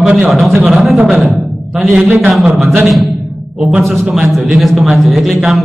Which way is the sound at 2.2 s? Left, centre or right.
Centre.